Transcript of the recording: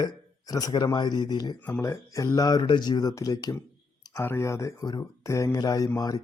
രസകരമായ രീതിയിൽ നമ്മളെ എല്ലാവരുടെ ജീവിതത്തിലേക്കും അറിയാതെ ഒരു തേങ്ങലായി മാറി.